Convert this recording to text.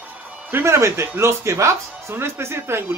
Primeramente, los kebabs son una especie de triangulito.